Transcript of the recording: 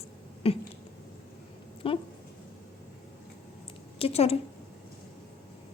Hı. Git oraya.